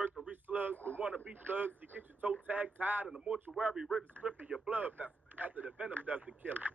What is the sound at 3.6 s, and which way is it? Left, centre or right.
Speech, centre.